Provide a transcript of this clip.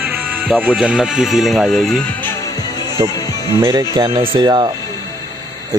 तो आपको जन्नत की फीलिंग आ जाएगी। तो मेरे कहने से या।